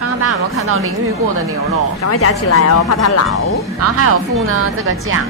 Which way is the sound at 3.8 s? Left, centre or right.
Right.